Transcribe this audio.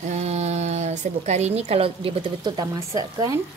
Serbuk kari ni kalau dia betul-betul tak masak kan.